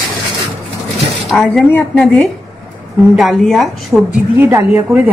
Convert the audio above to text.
আজ আমি আপনাদের ডালিয়া সবজি দিয়ে ডালিয়া করে।